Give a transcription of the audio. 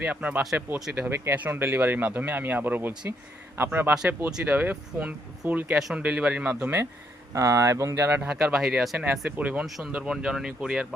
আপনার বাসায় পৌঁছে হবে ক্যাশ অন ডেলিভারির মাধ্যমে। আমি আবারও বলছি, আপনার বাসায় পৌঁছে হবে full cash on ডেলিভারির মাধ্যমে। এবং যারা ঢাকার বাইরে আছেন, এসএ পরিবহন, সুন্দরবন, জননী কুরিয়ার।